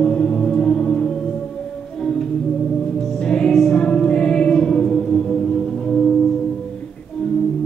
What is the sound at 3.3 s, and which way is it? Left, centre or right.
Music, centre.